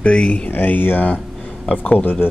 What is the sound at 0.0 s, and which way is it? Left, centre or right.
Speech, left.